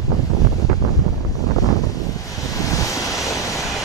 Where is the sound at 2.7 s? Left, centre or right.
Left.